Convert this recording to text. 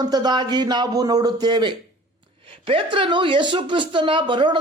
ನಾವು ನೋಡುತ್ತೇವೆ. ಪೇತ್ರನು ಯೇಸು ಕ್ರಿಸ್ತನ ಬರೋಣ.